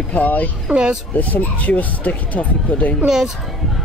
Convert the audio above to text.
Pie. Yes. The sumptuous sticky toffee pudding. Yes.